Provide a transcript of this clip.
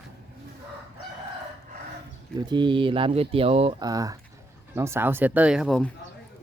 อยู่ที่ร้านก๋วยเตี๋ยว น้องสาวเสียเต้ยครับผม